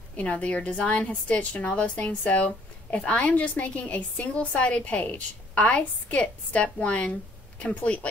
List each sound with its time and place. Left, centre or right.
0.2 s a woman's voice: left